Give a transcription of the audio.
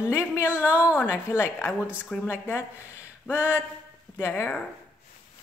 Leave me alone. I feel like I want to scream like that. But there.